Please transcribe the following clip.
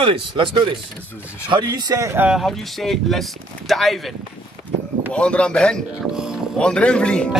Do this. Let's do this. How do you say? Let's dive in? We gaan eraan beginnen. We gaan erin vliegen.